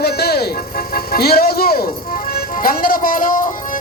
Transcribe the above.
కాబట్టి ఈరోజు గంగరపాలెం